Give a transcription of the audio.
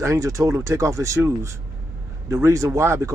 Angel told him to take off his shoes. The reason why, because